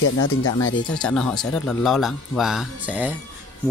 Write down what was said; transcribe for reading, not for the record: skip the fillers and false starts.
Hiện ra tình trạng này thì chắc chắn là họ sẽ rất là lo lắng và sẽ.